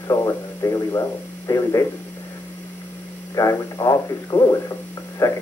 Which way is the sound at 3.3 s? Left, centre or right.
Left.